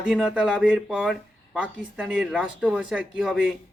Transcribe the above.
স্বাধীনতা লাভের পর পাকিস্তানের রাষ্ট্রভাষা কী হবে?